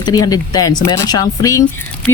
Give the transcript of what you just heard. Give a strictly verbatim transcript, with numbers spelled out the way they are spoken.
three hundred ten. So meron siyang free.